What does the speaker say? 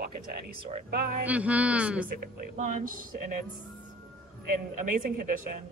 Walk into any store and buy. Specifically launched, and it's in amazing condition.